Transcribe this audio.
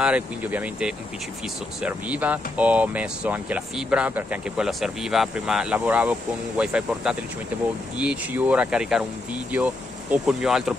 Quindi ovviamente un PC fisso serviva. Ho messo anche la fibra perché anche quella serviva. Prima lavoravo con un wifi portatile, ci mettevo 10 ore a caricare un video, o col mio altro.